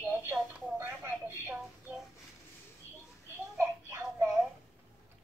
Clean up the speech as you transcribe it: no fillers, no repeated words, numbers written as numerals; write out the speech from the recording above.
学着兔妈妈的声音，轻轻地敲门。